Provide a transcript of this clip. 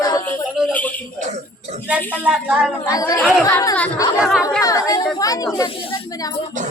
தண்டனை கொடுத்திருக்கிறேன். இதற்கெல்லாம் காரணம்.